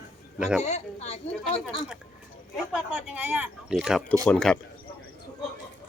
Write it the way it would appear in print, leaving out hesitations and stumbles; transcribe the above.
นะครับ เปิดยังไงอ่ะ นี่ครับทุกคนครับ